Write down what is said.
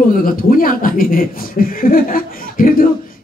오는 거 돈이 안 깔리네. 그래도.